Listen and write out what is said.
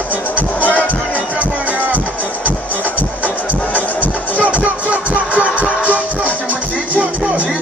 Jump, jump, jump, jump, jump, jump, jump, jump.